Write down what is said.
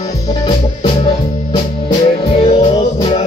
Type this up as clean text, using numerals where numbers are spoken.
Que Dios la